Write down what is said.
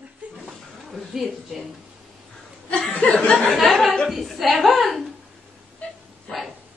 Virgin. 77? Well.